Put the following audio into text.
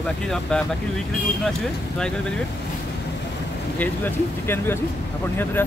ବାକି ୱିକ୍ରେ ଯେଉଁଦିନ ଆସିବେ, ଟ୍ରାଏ କରିପାରିବେ। ଭେଜ୍ ବି ଅଛି, ଚିକେନ୍ ବି ଅଛି। ଆପଣ ନିହାତି।